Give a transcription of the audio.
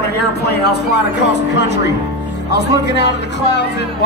An airplane, I was flying across the country. I was looking out at the clouds and